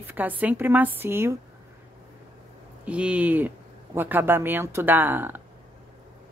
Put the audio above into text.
Ficar sempre macio e o acabamento da